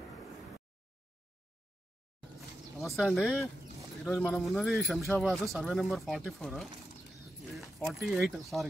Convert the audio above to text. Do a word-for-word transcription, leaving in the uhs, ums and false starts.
నమస్తే అండి. ఈరోజు మనం ఉన్నది Shamshabad survey number forty four forty eight sorry.